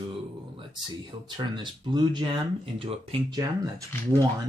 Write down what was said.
Let's see, he'll turn this blue gem into a pink gem. That's 1.